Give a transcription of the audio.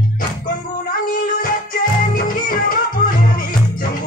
కొంగున నీళ్లు తెచ్చే నింగిలో మబ్బులేవి. చెంబు.